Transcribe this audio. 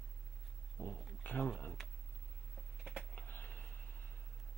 Oh, come on.